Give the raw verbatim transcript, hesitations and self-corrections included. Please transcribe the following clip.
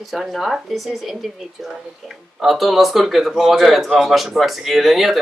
Or not, this is individual again. А то, насколько это помогает вам в вашей практике или нет,